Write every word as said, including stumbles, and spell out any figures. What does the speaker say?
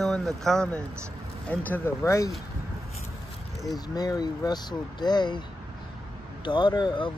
Know in the comments. And to the right is Mary Russell Day, daughter of